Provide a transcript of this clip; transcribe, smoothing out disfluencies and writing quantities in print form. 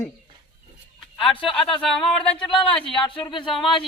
800 આ તો સામા વળતા કેટલા ના છે? 800 રૂપિયા સામા છે.